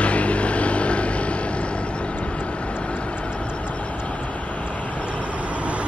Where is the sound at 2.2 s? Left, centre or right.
Left.